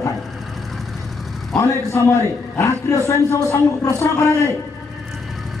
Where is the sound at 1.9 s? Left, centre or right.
Left.